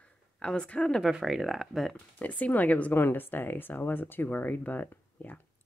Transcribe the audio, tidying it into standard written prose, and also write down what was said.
I was kind of afraid of that, but it seemed like it was going to stay, so I wasn't too worried, but yeah.